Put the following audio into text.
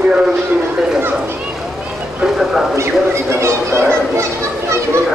Первые 400 метров. При станции.